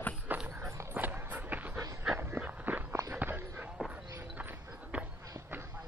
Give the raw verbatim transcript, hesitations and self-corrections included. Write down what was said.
He was also um, attacked by